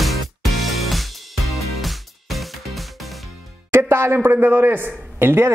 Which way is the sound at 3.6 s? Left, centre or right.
Right.